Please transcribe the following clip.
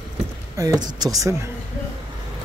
هي تتغسل.